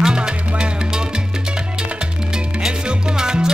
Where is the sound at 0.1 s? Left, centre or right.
Right.